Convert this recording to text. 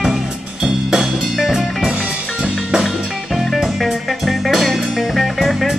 (no speech)